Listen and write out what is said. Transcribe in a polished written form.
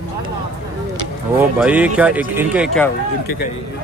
ओ भाई क्या इनके क्या?